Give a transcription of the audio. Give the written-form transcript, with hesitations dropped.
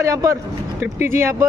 यहाँ पर तृप्ति जी, यहाँ पर।